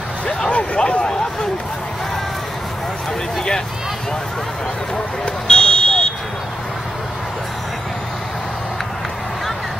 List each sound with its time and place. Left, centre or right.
0.5 s speech: left
5.5 s vehicle: centre